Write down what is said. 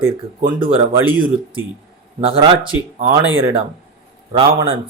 கொண்டு வர வலியுறுத்தி நகராட்சி ஆணையரிடம் ராவணன்.